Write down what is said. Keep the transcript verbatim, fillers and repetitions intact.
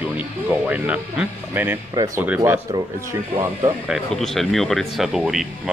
Goen. Mm? Va bene? Prezzo Potrebbe quattro e cinquanta. Ecco, tu sei il mio prezzatori. Va